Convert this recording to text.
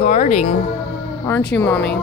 Guarding, aren't you, Mommy?